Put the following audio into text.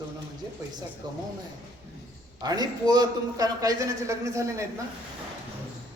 म्हणजे पैसा कमवणं आहे. आणि कारण काही जणांचे लग्न झाले नाहीत ना.